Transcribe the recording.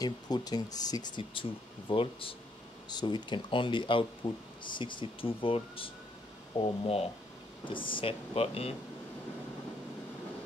Inputting 62 volts, so it can only output 62 volts or more. The set button.